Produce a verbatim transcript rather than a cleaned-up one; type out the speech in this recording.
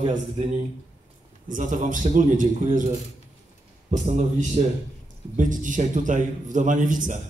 Z Gdyni. Za to Wam szczególnie dziękuję, że postanowiliście być dzisiaj tutaj w Domaniewicach.